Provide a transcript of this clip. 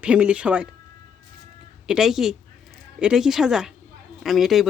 ফ্যামিলির সবাই। এটাই কি সাজা? আমি এটাই।